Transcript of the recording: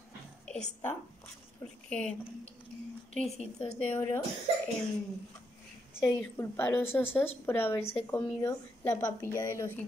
Esta, porque Ricitos de Oro se disculpa a los osos por haberse comido la papilla del osito.